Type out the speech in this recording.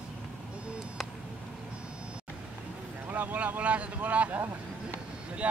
Bola, bola, bola, satu bola. 3.